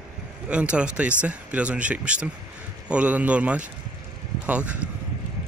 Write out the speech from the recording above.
Ön tarafta ise biraz önce çekmiştim. Orada da normal halk.